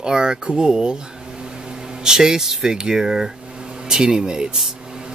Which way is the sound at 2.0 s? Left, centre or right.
Right.